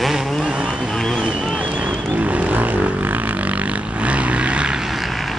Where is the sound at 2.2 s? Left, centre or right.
Right.